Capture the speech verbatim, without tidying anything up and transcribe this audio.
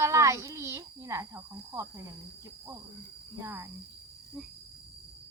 ຫຼາຍອີ່ຫຼີ นี่น่ะแถวของขอบเธออย่างนี้เก็บออกเลยหญ้านี่